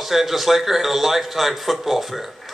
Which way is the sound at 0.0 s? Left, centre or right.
Centre.